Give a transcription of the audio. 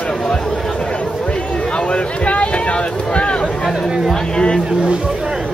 I would have paid $10 for you.